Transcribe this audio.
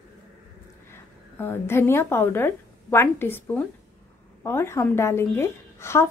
धनिया powder 1 teaspoon और हम डालेंगे हाफ।